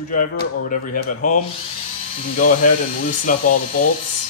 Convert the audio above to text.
Screwdriver or whatever you have at home, you can go ahead and loosen up all the bolts.